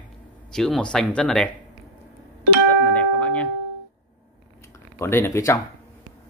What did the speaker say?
Chữ màu xanh rất là đẹp. Rất là đẹp các bác nhé. Còn đây là phía trong.